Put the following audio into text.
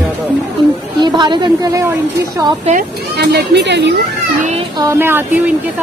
ये भारत अंकल है और इनकी शॉप है। And let me tell you, ये मैं आती हूँ इनके साथ।